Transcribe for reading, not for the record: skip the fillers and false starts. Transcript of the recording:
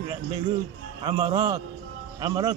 بيروت عمارات عمارات.